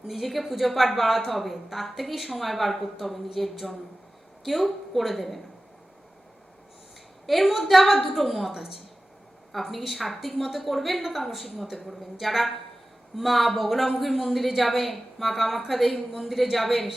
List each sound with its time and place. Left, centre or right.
0.1 s speech: centre
7.3 s speech: centre
9.7 s speech: centre